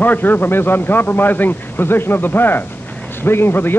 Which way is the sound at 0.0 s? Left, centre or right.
Left.